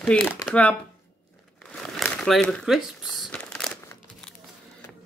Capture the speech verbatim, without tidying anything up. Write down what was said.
Pea crab flavour crisps.